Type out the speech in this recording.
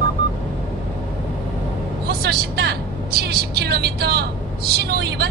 호솔 식당 70km 신호위반.